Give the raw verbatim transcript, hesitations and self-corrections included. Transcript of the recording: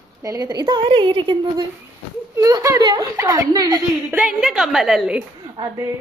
ലളിത, ഇതാരാ ഇരിക്കുന്നത്? ഇതാരാ? ഇത് എന്റെ കമ്മലല്ലേ? അതെ.